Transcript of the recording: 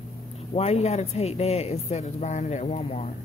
Why you gotta take that instead of buying it at Walmart?